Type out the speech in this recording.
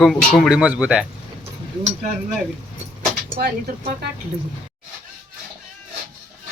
कोंबडी मजबूत आहे. 2 तास लागले. पाणी तर पाक आटलं.